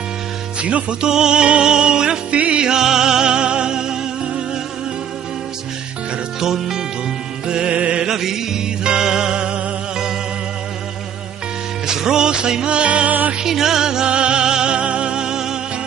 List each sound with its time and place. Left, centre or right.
0.6 s music: right
1.0 s music: centre
2.3 s music: right
2.7 s music: centre
6.4 s speech: centre
7.4 s music: right
8.0 s music: centre
11.8 s music: centre; by 13.1 s right
13.4 s music: centre